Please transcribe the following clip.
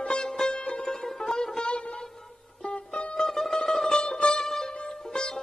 (no speech)